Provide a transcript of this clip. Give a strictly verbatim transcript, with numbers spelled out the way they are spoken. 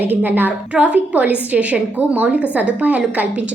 జరిగిందన్నారు. Traffic police station కు మౌలిక సదుపాయాలు కల్పించ.